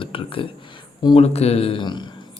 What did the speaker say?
இருக்குது. உங்களுக்கு.